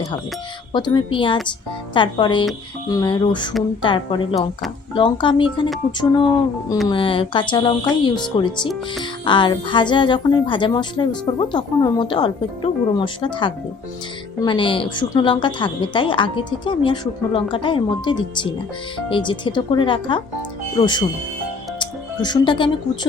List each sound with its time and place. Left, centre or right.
0.7 s a woman's voice: centre
21.8 s music: centre